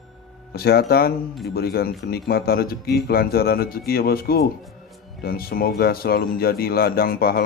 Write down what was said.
kesehatan, diberikan kenikmatan rezeki, kelancaran rezeki ya bosku. Dan semoga selalu menjadi ladang pahala.